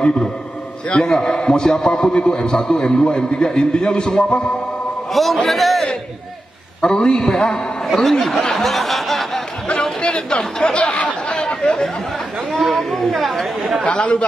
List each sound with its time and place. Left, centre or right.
0.8 s a man's voice: left
1.1 s a man's voice: centre
5.1 s speech: centre
6.8 s a man's voice: centre
8.5 s snicker: centre
9.8 s speech: centre
10.9 s a sound: left
11.3 s chatter: centre
12.5 s speech: centre
13.8 s a man's voice: left